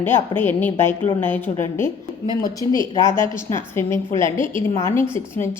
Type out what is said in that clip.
అప్పుడే ఎన్ని బైకులు ఉన్నాయో చూడండి. మేము వచ్చింది రాధాకృష్ణ స్విమ్మింగ్ పూల్ అండి. ఇది మార్నింగ్ 6 నుంచి.